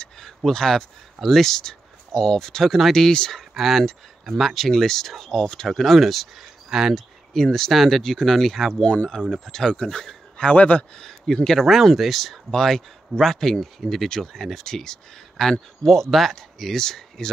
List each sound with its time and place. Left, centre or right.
0.5 s speech: centre
3.3 s speech: centre
7.3 s speech: centre
8.8 s speech: left
9.2 s speech: centre
10.4 s speech: left
11.0 s speech: centre
12.4 s speech: centre